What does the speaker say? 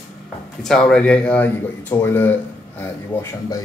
Your towel radiator, you've got your toilet, your wash and